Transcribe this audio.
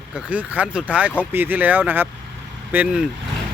ก็คือคันสุดท้ายของปีที่แล้วนะครับ เป็น